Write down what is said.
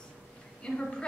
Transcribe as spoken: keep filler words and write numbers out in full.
In her